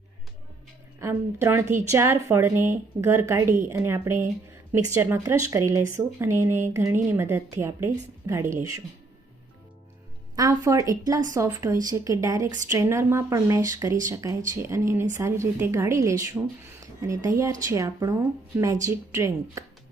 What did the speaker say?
આમ 3થી 4 ફળને ગર કાઢી અને આપણે મિક્સચરમાં ક્રશ કરી લઈશું અને એને ગરણીની મદદથી આપણે ગાળી લઈશું. આ ફળ એટલા સોફ્ટ હોય છે કે ડાયરેક્ટ સ્ટ્રેનરમાં પણ મેશ કરી શકાય છે અને એને સારી રીતે ગાળી લેશું અને તૈયાર છે આપણો મેજિક ડ્રિંક.